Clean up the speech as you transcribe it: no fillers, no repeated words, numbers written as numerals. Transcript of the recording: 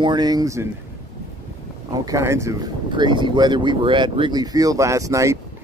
Warnings and all kinds of crazy weather. We were at Wrigley Field last night.